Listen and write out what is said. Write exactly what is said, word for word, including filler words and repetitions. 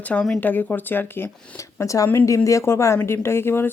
চাউমিনটাকে করছি আর কি, মানে চাউমিন ডিম দিয়ে করবো। আর আমি ডিমটাকে কী বলে।